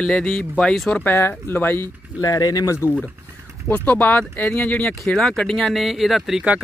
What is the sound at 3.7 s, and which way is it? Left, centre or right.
Speech, left.